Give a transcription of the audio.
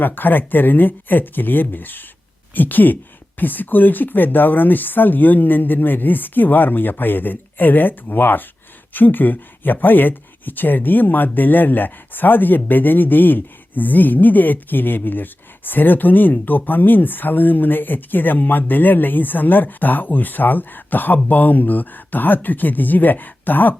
Ve karakterini etkileyebilir. 2. Psikolojik ve davranışsal yönlendirme riski var mı yapay etin? Evet, var. Çünkü yapay et içerdiği maddelerle sadece bedeni değil zihni de etkileyebilir. Serotonin, dopamin salınımını etki eden maddelerle insanlar daha uysal, daha bağımlı, daha tüketici ve daha